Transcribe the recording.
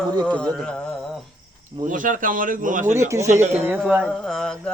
মুড়ি 1 কেজি দে। মুড়ি। মশার কামড়ে ঘুম আসে না। মুড়ি 1 কেজি, 1 কেজি, ফুয়াই।